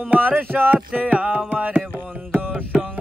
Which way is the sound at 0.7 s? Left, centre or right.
Right.